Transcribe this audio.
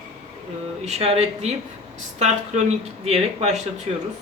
İşaretleyip Start Cloning diyerek başlatıyoruz.